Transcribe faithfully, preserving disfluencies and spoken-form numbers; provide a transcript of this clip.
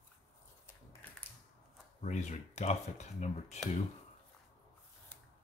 Razor Gothic number two.